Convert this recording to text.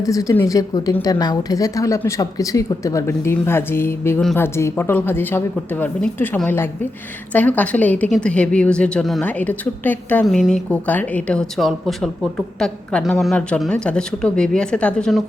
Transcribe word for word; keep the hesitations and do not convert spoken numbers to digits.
যদি নিজের কোটিংটা না উঠে যায় তাহলে আপনি সব কিছুই করতে পারবেন, ডিম ভাজি, বেগুন ভাজি, পটল ভাজি সবই করতে পারবেন, একটু সময় লাগবে। যাই হোক, আসলে এটা কিন্তু হেভি ইউজের জন্য না, এটা ছোট্ট একটা মিনি কুকার। এটা হচ্ছে অল্প স্বল্প টুকটাক রান্নাবান্নার জন্য, যাদের ছোটো বেবি আছে তাদের জন্য।